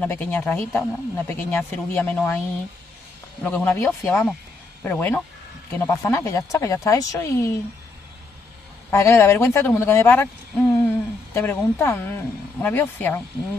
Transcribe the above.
Una pequeña rajita, ¿no? Una pequeña cirugía menos ahí, lo que es una biopsia, vamos. Pero bueno, que no pasa nada, que ya está hecho y... Para que me da vergüenza, todo el mundo que me para te preguntan una biopsia.